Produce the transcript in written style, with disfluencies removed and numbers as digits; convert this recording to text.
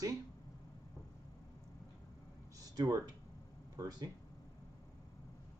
Stuart Percy.